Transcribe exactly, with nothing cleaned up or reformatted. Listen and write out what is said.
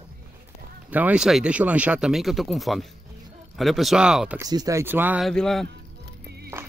Então é isso aí, deixa eu lanchar também que eu tô com fome. Valeu, pessoal, taxista Edson Ávila.